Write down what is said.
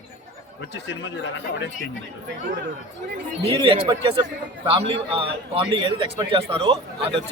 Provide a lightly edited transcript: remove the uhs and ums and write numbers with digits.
వచ్చి సినిమా చూడాలంటే ఆడియన్స్కి ఏం చెప్తారు? మీరు ఎక్స్పెక్ట్ చేసే ఫ్యామిలీ కామెడీ ఏదైతే ఎక్స్పెక్ట్ చేస్తారో అది వచ్చి.